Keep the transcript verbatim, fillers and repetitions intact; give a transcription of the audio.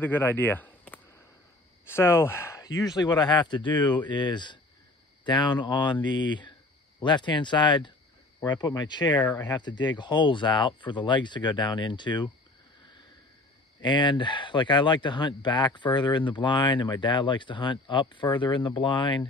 A good idea. So usually what I have to do is down on the left-hand side where I put my chair, I have to dig holes out for the legs to go down into. And like I like to hunt back further in the blind, and my dad likes to hunt up further in the blind.